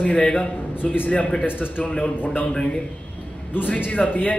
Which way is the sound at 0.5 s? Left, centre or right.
Left.